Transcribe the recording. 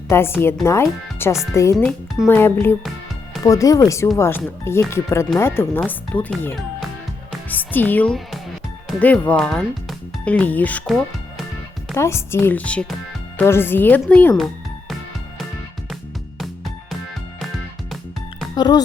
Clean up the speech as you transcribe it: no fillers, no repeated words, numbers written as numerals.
Та з'єднай частини меблів. Подивись уважно, які предмети у нас тут є. Стіл, диван, ліжко та стільчик. Тож з'єднуємо.